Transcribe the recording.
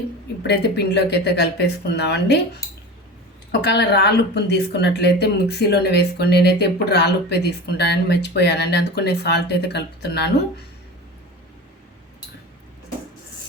ఇప్పుడైతే పిండిలోకి అయితే కలిపేసుకుందామండి. ఒకవేళ రాళ్ళు ఉప్పుని తీసుకున్నట్లయితే మిక్సీలోనే వేసుకోండి. నేనైతే ఎప్పుడు రాళ్ళు ఉప్పే తీసుకుంటానని మర్చిపోయానండి, అందుకు నేను సాల్ట్ అయితే కలుపుతున్నాను.